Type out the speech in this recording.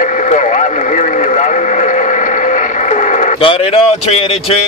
Mexico, I'm hearing you loud and clear. Got it all, 383.